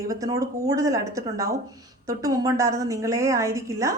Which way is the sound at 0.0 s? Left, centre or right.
Centre.